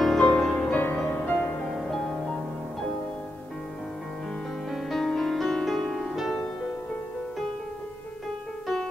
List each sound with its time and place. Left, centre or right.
0.0 s music: centre
0.7 s music: left
1.1 s music: left
4.6 s music: centre